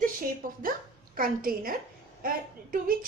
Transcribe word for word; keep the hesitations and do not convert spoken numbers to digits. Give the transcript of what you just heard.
The shape of the container uh, to which.